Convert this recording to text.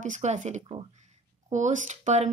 इसको ऐसे लिखो, कॉस्ट पर।